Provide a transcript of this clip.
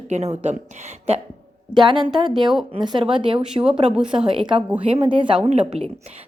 नव्हतं. त्यानंतर सर्व देव शिवप्रभूसह एका गुहेमध्ये जाऊन लपले.